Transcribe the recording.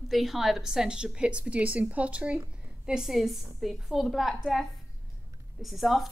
the higher the percentage of pits producing pottery. This is the before the Black Death. This is after.